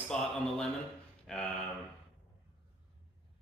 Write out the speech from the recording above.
Spot on the lemon.